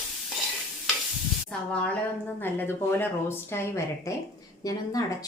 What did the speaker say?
സവാള ഒന്ന് നല്ലതുപോലെ റോസ്റ്റായി വരട്ടെ. ഞാനൊന്ന് അടച്ചു.